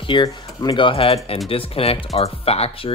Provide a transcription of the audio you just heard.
Here, I'm gonna go ahead and disconnect our factory.